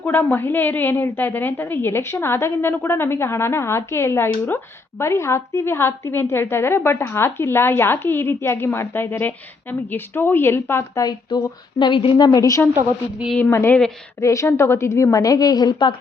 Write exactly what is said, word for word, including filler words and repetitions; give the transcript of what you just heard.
ಕೂಡ ಮಹಿಳೆಯರು ಏನು ಹೇಳ್ತಾ ಇದ್ದಾರೆ ಅಂತಂದರೆ, ಎಲೆಕ್ಷನ್ ಆದಾಗಿಂದನೂ ಕೂಡ ನಮಗೆ ಹಣನ ಹಾಕೇ ಇಲ್ಲ ಇವರು, ಬರೀ ಹಾಕ್ತೀವಿ ಹಾಕ್ತೀವಿ ಅಂತ ಹೇಳ್ತಾ ಇದ್ದಾರೆ, ಬಟ್ ಹಾಕಿಲ್ಲ. ಯಾಕೆ ಈ ರೀತಿಯಾಗಿ ಮಾಡ್ತಾ ಇದ್ದಾರೆ? ನಮಗೆ ಎಷ್ಟೋ ಎಲ್ಪ್ ಆಗ್ತಾ ಇತ್ತು, ನಾವು ಇದರಿಂದ ಮೆಡಿಷನ್ ತೊಗೋತಿದ್ವಿ, ಮನೆ ರೇಷನ್ ತೊಗೋತಿದ್ವಿ, ಮನೆಗೆ ಹೆಲ್ಪ್ ಆಗ್ತಾ.